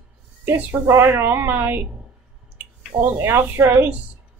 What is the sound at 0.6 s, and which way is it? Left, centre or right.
Speech, right.